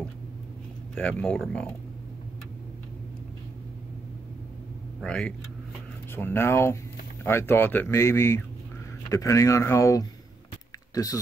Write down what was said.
that motor mount, right? So now I thought that maybe, depending on how this is